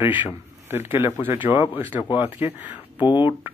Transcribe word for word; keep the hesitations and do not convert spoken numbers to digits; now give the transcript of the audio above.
ریشم۔ تیٚلہِ کیٛاہ لیکھو أسۍ اَتھ جواب؟ أسۍ لیکھو اَتھ کہِ پوٹ۔